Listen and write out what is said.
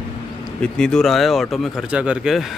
इतनी दूर आए ऑटो में खर्चा करके।